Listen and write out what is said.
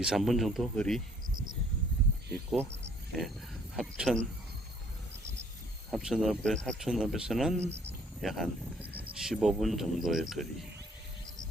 2, 3분 정도 거리 있고, 예, 합천읍에서는 약 한 15분 정도의 거리.